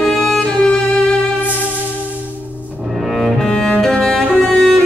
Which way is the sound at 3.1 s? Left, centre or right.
Centre.